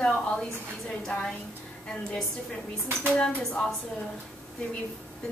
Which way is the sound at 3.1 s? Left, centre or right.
Centre.